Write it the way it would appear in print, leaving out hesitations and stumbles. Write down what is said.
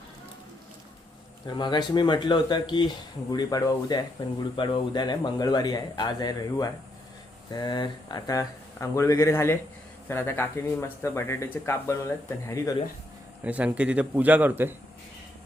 तर मगाशी मी म्हटलं होतं की गुढीपाडवा उद्या आहे, पण गुढीपाडवा उद्या नाही, मंगळवारी आहे. आज आहे रविवार. तर आता आंघोळ वगैरे झाले, तर आता काकीनी मस्त बटाट्याचे काप बनवले, तर न्याहारी करूया. आणि संकेत तिथे पूजा करतोय.